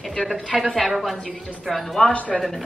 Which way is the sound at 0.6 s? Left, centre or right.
Centre.